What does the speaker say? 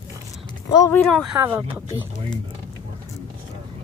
Well, we don't have a puppy. Blamed.